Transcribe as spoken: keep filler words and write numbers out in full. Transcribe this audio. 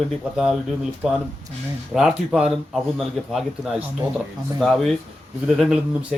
വേണ്ടി കർത്താവ് ഇടി നിൽപ്പാനും പ്രാർത്ഥിപ്പാനും അവിടുന്ന് നൽകിയ ഭാഗ്യത്തിനായി സ്തോത്രം. കർത്താവെ, വിവിധയിടങ്ങളിൽ നിന്നും.